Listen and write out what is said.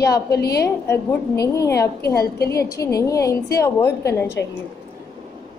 ये आपके लिए गुड नहीं है, आपके हेल्थ के लिए अच्छी नहीं है, इनसे अवॉइड करना चाहिए।